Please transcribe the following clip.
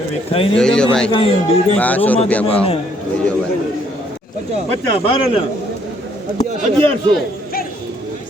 જોઈ લો ભાઈ, 1200 રૂપિયા ભાવ. જોઈ લો ભાઈ. 50 12 ના 1100.